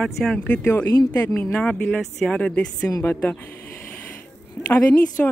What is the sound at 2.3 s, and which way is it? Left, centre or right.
Speech, centre.